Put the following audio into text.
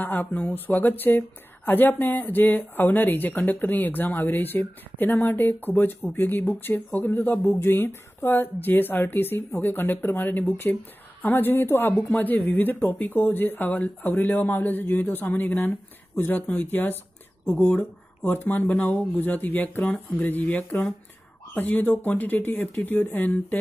આપનું સ્વાગત છે. આજે આપણે જે આવનારી જે કંડક્ટરની એક્ઝામ આવી રહી છે તેના માટે ખૂબ જ ઉપયોગી બુક છે. ઓકે મિત્રો, તો આ બુક જોઈએ તો આ GSRTC, okay, conductor માટેની બુક છે. આમાં જોઈએ તો આ બુકમાં જે વિવિધ ટોપિકો જે આવરી લેવામાં આવેલા છે, જોઈએ તો સામાન્ય જ્ઞાન, ગુજરાતનો ઇતિહાસ, ભૂગોળ, વર્તમાન બનાવો, ગુજરાતી વ્યાકરણ, અંગ્રેજી વ્યાકરણ, પછી જોઈએ તો quantitative aptitude and.